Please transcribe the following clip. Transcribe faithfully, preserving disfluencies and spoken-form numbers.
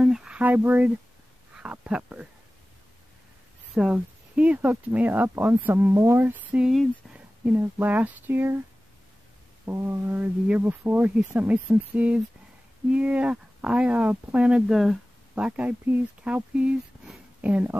Hybrid hot pepper. So he hooked me up on some more seeds, you know, last year or the year before he sent me some seeds. Yeah, I uh, planted the black-eyed peas, cow peas, and